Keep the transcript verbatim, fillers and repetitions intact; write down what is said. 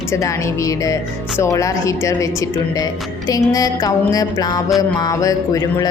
നിർമ്മിച്ചതാണ് ഈ വീട്. സോളാർ ഹീറ്റർ വെച്ചിട്ടുണ്ട്. തെങ്ങ്, കവുങ്ങ്, പ്ലാവ്, മാവ്, കുരുമുളക്.